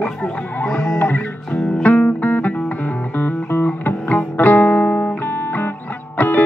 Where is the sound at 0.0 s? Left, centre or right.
Left.